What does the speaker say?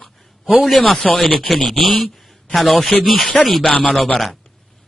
حول مسائل کلیدی تلاش بیشتری به عمل آورد.